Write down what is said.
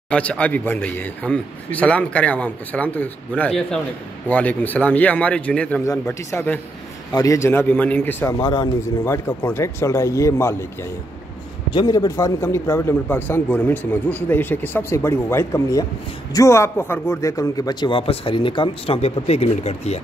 अच्छा, अभी बन रही है। हम सलाम करें आवाम को, सलाम तो गुनाह है। वालेकुम सलाम। ये हमारे जुनैद रमज़ान भट्टी साहब हैं और ये जनाब ईमान, इनके साथ हमारा New Zealand white का कॉन्ट्रैक्ट चल रहा है। ये माल लेके आए हैं। जमी rabbit farming company private limited Pakistan government से मंजूर शुदा एशिया की सबसे बड़ी वो वाहिद कंपनी है जो आपको खरगोश देकर उनके बच्चे वापस खरीदने का स्टाम्प पेपर पे एग्रीमेंट करती है।